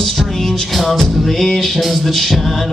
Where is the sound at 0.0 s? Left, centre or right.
Centre.